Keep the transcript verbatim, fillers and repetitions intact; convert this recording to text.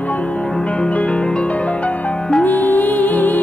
你。